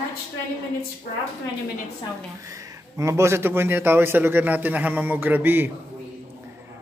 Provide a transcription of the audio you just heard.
20 minutes scrub, 20 minutes sauna. Mga boss, ito po yung tinatawag sa lugar natin na Hammam Moghrabi.